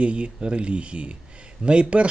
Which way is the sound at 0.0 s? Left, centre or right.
Right.